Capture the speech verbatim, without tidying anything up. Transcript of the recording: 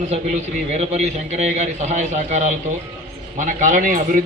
సభ్యులు శ్రీ వీరపల్లి శంకరయ్య గారి సహాయ సహకారాలతో మన కాలనీ అభివృద్ధి.